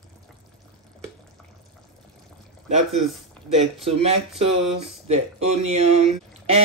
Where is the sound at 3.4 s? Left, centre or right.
Centre.